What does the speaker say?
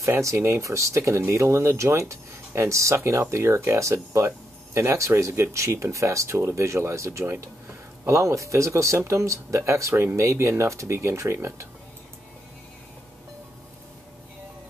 Fancy name for sticking a needle in the joint and sucking out the uric acid, but an x-ray is a good, cheap, and fast tool to visualize the joint. Along with physical symptoms, the x-ray may be enough to begin treatment.